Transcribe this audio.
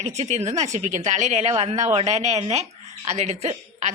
കടിച്ച് തിന്ന് നശിപ്പിക്കും. തളിരില വന്ന ഉടനെ തന്നെ അതെടുത്ത്.